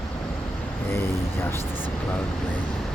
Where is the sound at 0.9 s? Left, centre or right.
Left.